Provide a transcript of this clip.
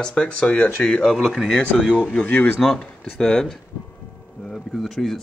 Aspect, so you're actually overlooking here, so your view is not disturbed because of the trees,